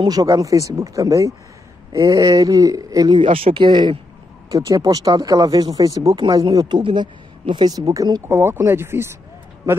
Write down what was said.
Vamos jogar no Facebook também. Ele achou que eu tinha postado aquela vez no Facebook, mas no YouTube, né? No Facebook eu não coloco, né? É difícil. Mas